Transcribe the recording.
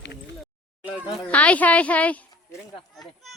Hi hi hi.